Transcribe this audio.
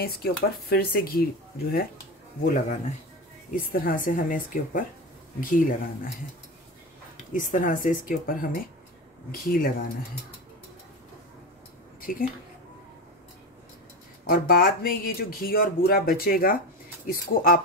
इसके ऊपर फिर से घी जो है वो लगाना है। इस तरह से हमें इसके ऊपर घी लगाना है। इस तरह से इसके ऊपर हमें घी लगाना है, ठीक है। और बाद में ये जो घी और बूरा बचेगा इसको आप।